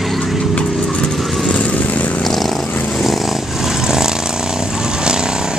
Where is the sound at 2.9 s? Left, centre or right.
Centre.